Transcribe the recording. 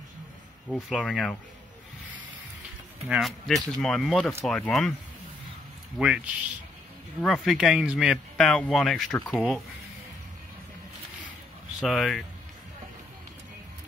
All flowing out. Now this is my modified one, which roughly gains me about one extra quart. So